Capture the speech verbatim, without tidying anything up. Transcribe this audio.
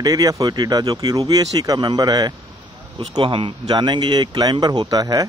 फोइटिडा जो कि रूबिएसी का मेंबर है उसको हम जानेंगे। ये एक क्लाइंबर होता है।